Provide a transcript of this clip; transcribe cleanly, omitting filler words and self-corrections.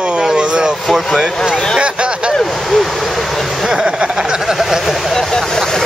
A little foreplay.